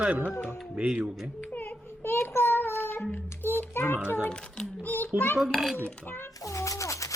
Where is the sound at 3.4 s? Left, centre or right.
Left.